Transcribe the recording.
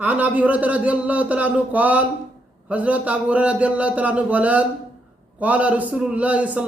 আন আবি হুরায়রা রাদিয়াল্লাহু তাআলা আনহু কল, হযরত আবু হুরায়রা রাদিয়াল্লাহু তাআলা আনহু বলেন, ক্বালা রাসূলুল্লাহ।